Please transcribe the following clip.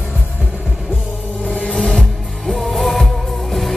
Whoa, whoa.